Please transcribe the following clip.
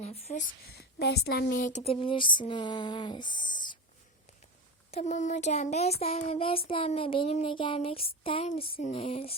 Teneffüs beslenmeye gidebilirsiniz. Tamam hocam, beslenme beslenme, benimle gelmek ister misiniz?